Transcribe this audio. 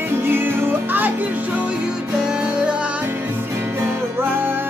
You, I can show you that I can see that right.